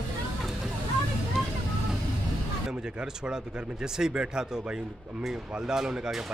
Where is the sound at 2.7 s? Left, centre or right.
Right.